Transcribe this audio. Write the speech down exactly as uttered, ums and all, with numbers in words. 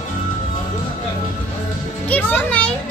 Kids.